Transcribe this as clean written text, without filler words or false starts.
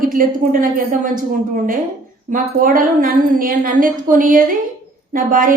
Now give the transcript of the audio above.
ఇట్లా ఎత్తుకుంటే నాకు ఎంత మంచిగా ఉంటుండే. మా కోడలు నన్ను ఎత్తుకొని నా భార్య.